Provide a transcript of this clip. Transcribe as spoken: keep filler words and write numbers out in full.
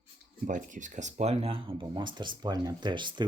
Батьківська спальня або мастер-спальня теж стил.